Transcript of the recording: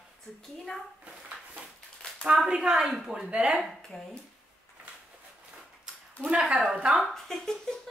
Zucchina. Paprika in polvere. Ok. Una carota.